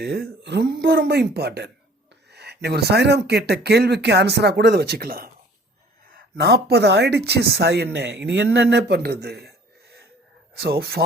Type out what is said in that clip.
ரொம்ப ரொம்ப இம்பார்ட்டன்ட். இன்னைக்கு ஒரு சாய்ராம் கேட்ட கேள்விக்கு ஆன்சராக கூட இதை வச்சுக்கலாம். 40 ஆயிடுச்சு சாய், என்ன இனி என்னென்ன பண்ணுறது? ஸோ.